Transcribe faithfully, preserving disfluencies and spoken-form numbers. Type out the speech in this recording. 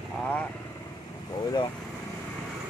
Đó, bụi luôn.